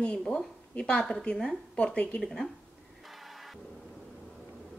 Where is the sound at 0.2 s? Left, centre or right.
Centre.